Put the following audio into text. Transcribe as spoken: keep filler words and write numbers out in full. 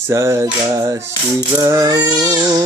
Sada Shiva.